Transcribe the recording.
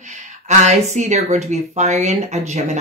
I see they're going to be firing a Gemini.